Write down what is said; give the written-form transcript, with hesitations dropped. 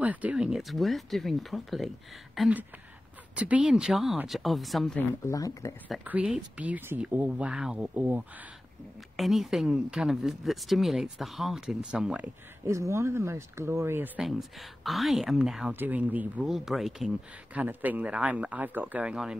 Worth doing. It's worth doing properly. And to be in charge of something like this that creates beauty or wow or anything kind of that stimulates the heart in some way is one of the most glorious things. I am now doing the rule-breaking kind of thing that I've got going on in